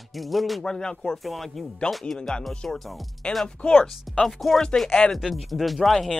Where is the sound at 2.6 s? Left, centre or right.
Centre.